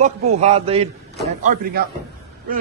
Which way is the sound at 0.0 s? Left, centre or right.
Centre.